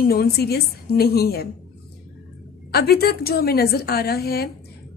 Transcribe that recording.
Non serious नहीं है। अभी तक जो हमें नजर आ रहा है।